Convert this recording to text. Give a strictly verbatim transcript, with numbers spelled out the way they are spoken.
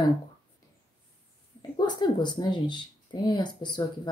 É gosto é gosto, né, gente? Tem as pessoas que